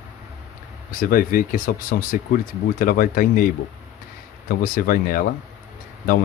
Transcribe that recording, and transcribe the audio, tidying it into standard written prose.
Você vai ver que essa opção Security Boot ela vai estar Enable. Então você vai nela, dá um